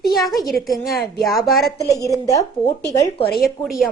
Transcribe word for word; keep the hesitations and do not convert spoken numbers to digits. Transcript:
இருக்குங்க. வியாபாரத்துல இருந்த போட்டிகள் குறையக்கூடிய.